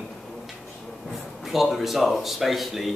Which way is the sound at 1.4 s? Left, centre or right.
Centre.